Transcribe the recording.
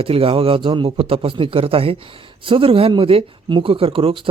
गावागावात जाऊन मोफत तपासणी करत आहे. सदर व्हॅनमध्ये मुख कर्करोग.